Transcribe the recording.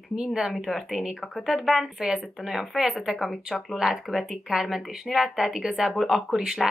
Minden, ami történik a kötetben, kifejezetten olyan fejezetek, amik csak Lolát követik, Carment és Nirát, tehát igazából akkor is